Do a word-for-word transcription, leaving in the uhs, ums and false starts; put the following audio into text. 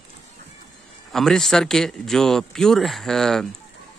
अमृतसर के जो प्योर।